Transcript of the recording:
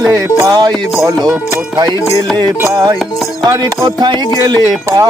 পাই বলো, কোথায় গেলে পাই, আরে কোথায় গেলে পাই?